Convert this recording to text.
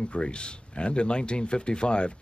Increase, and in 1955,